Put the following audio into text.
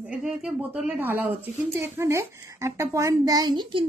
এদেরকে বোতলে ঢালা হচ্ছে, কিন্তু এখানে একটা পয়েন্ট দেয়নি, কিন্তু।